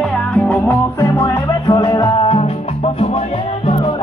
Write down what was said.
Cómo se mueve Soledad con su mollera.